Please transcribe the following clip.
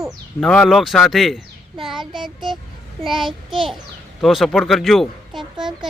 નવા લોક સાથે. તો સપોર્ટ કરજો.